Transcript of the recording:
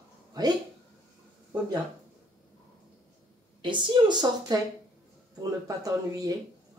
Oui, faut bien. Et si on sortait pour ne pas t'ennuyer?